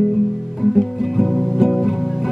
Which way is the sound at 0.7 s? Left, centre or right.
Centre.